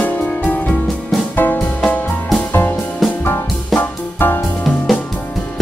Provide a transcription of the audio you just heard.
(no speech)